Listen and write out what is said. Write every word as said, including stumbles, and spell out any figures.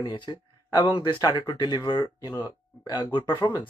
নিয়েছে এবং they started to deliver you know good performance.